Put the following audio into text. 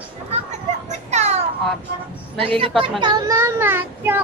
Ah, nalilipat man. Mama.